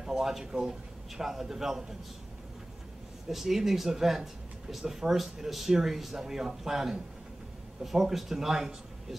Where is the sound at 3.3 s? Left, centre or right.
Centre.